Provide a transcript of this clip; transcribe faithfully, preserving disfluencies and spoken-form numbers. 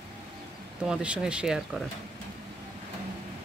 তোমাদের সঙ্গে শেয়ার করার।